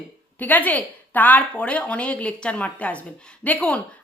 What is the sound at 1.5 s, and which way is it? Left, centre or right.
Speech, left.